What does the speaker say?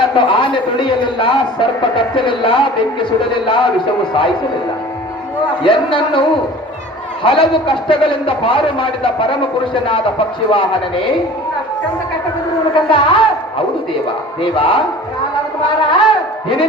ಆನೆ ತುಳಿಯಲಿಲ್ಲ, ಸರ್ಪ ಕಚ್ಚಲಿಲ್ಲ, ಬೆಂಕಿ ಸುಡಲಿಲ್ಲ, ವಿಷವು ಸಾಯಿಸಲಿಲ್ಲ. ಎನ್ನನ್ನು ಹಲವು ಕಷ್ಟಗಳಿಂದ ಪಾರು ಮಾಡಿದ ಪರಮ ಪುರುಷನಾದ ಪಕ್ಷಿವಾಹನನೇ. ಅಷ್ಟೊಂದು ಕಷ್ಟ ಬಂದ್ರು ಕಂದ. ಹೌದು ದೇವ, ದೇವ. ಕುಮಾರ. ದಿನ.